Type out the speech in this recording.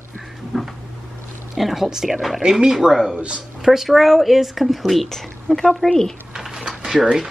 And it holds together better. A meat rose. First row is complete. Look how pretty. Sherry.